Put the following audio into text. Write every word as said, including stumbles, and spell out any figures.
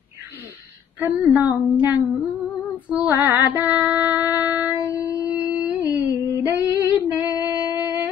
Thân nòng nhằng phùa đai đây nè.